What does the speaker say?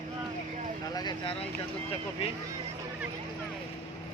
লাগে চা রং চা, দুধ চা, কফি।